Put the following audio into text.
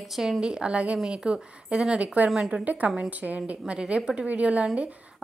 చేయండి. అలాగే మీకు ఏదైనా రిక్వైర్మెంట్ ఉంటే కమెంట్ చేయండి. మరి రేపటి వీడియోలో అండి.